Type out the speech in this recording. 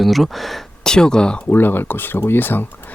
으로 tier가 올라갈 것이라고 예상.